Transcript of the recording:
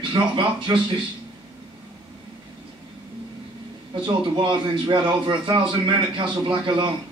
It's not about justice. I told the wildlings we had over 1,000 men at Castle Black alone.